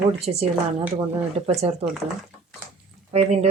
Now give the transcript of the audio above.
പൊടിച്ച് വെച്ചിരുന്നതാണ്, അതുകൊണ്ട് ഇപ്പോൾ ചേർത്ത് കൊടുത്തു. അപ്പോൾ ഇതിന്റെ